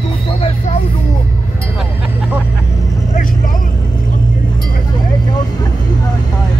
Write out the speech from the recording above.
Du dumme Sau, du! Genau. Ich schlau!